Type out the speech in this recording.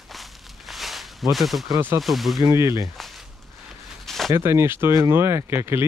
Вот эту красоту бугенвилли. Это не что иное, как